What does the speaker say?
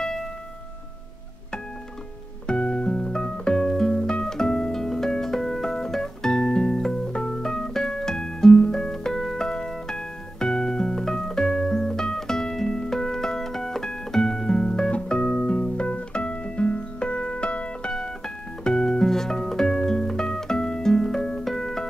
(no speech)